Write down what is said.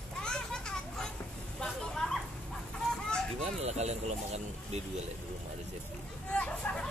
Gimana lah kalian kalau makan B2 di rumah ada Septi?